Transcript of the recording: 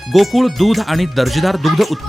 गोकुळ दूध आणि दर्जेदार दुग्ध उत्पादन.